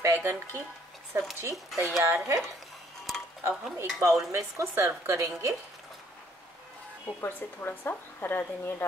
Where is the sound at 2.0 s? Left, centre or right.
Right.